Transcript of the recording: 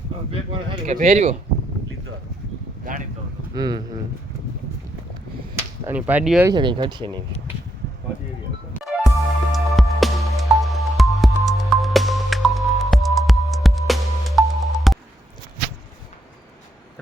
કે ભેર્યો? લીધો, જાણીતો હતો. હમ હમ આની પાડીઓ આવી છે, કઈ ઘટશે નહીં.